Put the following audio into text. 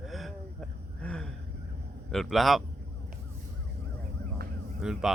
หลุดแล้วครับ มันปลา